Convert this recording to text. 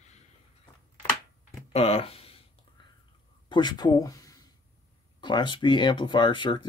Push-pull Class B amplifier circuit.